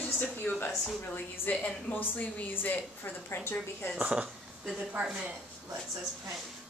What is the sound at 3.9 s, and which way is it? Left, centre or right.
Speech, right.